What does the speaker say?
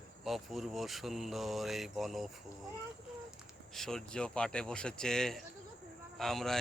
অপূর্ব সুন্দর এই বনফুল। সূর্য পাটে বসেছে, আমরা।